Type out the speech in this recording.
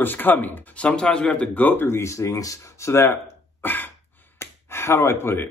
Coming. Sometimes we have to go through these things so that, how do I put it?